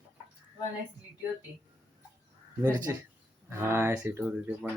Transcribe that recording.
Acidity होते. मिरची, हा, ॲसिड होते ते पण.